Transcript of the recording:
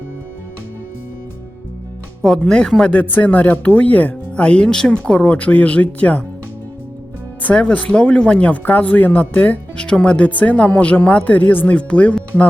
Одних медицина рятує, а іншим вкорочує життя. Це висловлювання вказує на те, що медицина може мати різний вплив на